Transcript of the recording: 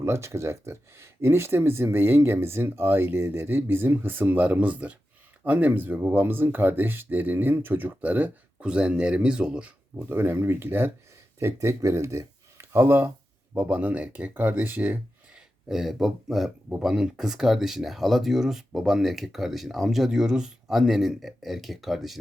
Çıkacaktır. Eniştemizin ve yengemizin aileleri bizim hısımlarımızdır. Annemiz ve babamızın kardeşlerinin çocukları kuzenlerimiz olur. Burada önemli bilgiler tek tek verildi. Hala, babanın erkek kardeşi, babanın kız kardeşine hala diyoruz. Babanın erkek kardeşine amca diyoruz. Annenin erkek kardeşine